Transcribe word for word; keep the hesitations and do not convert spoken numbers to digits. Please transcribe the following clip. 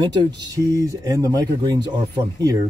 Pimento cheese and the microgreens are from here.